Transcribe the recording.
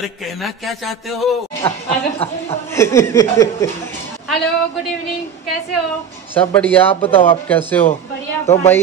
अरे कहना क्या चाहते हो? Hello, good evening, कैसे हो? सब बढ़िया, आप बताओ आप कैसे हो? बढ़िया। तो भाई।